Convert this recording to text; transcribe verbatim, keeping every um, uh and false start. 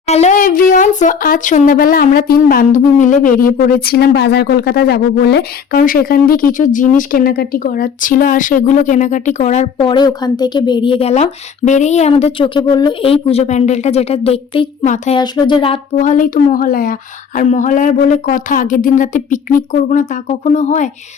Hello everyone, so আজ সন্ধ্যাবেলা আমরা তিন বান্ধবী মিলে বেরিয়ে পড়েছিলাম বাজার কলকাতা যাব বলে, কারণ সেখান দিয়ে কিছু জিনিস কেনাকাটি করার ছিল। আর সেগুলো কেনাকাটি করার পরে ওখান থেকে বেরিয়ে গেলাম। বেরিয়ে আমাদের চোখে পড়লো এই পুজো প্যান্ডেলটা, যেটা দেখতেই মাথায় আসলো যে রাত পোহালেই তো মহালয়া, আর মহালয়া বলে কথা, আগের দিন রাতে পিকনিক করবো না তা কখনো হয়?